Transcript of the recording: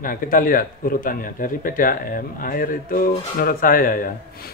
Nah, kita lihat urutannya. Dari PDAM, air itu menurut saya ya,